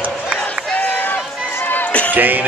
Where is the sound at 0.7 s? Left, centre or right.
Left.